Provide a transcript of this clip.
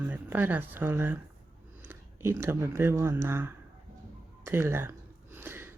Mamy parasole i to by było na tyle.